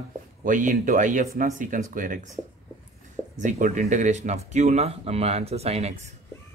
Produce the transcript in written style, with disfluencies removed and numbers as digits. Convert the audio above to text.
Y into ஐஎஃப்னா secant square x is equal to integration of கியூனா நம்ம answer sine x.